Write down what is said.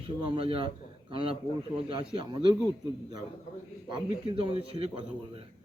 হিসেবে আমরা যারা কালনা পৌরসভাতে আছি, আমাদেরকেও উত্তর দিতে হবে। পাবলিক কিন্তু আমাদের ছেড়ে কথা বলবে না।